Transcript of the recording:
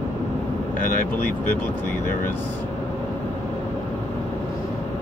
And I believe biblically there is